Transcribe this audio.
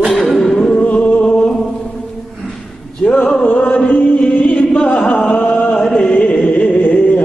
जोरी बहारे।